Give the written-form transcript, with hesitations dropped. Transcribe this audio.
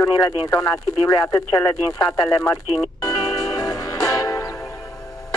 Din zona Sibiului, atât cele din satele mărginite.